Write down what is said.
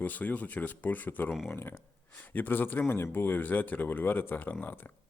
Союзу через Польщу та Румунію. І при затриманні були взяті револьвери та гранати.